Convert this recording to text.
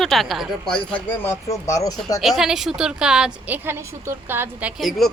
টাকা। এটার প্রাইস থাকবে মাত্র 1200 টাকা। এখানে সুতোর কাজ, এখানে সুতোর কাজ দেখেন। এগুলো।